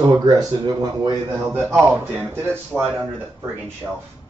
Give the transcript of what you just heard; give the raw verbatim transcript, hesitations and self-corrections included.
So aggressive, it went way the hell down. Oh, damn it. Did it slide under the friggin' shelf?